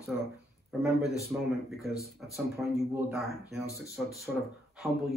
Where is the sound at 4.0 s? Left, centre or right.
Centre.